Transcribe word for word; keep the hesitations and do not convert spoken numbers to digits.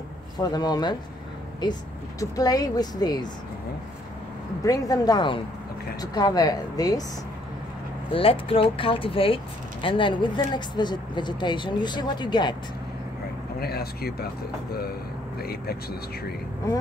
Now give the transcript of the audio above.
For the moment is to play with these. Mm-hmm. Bring them down Okay. to cover this, let grow, cultivate, and then with the next vege- vegetation, you see what you get. All right. I want to ask you about the, the, the apex of this tree. Mm-hmm.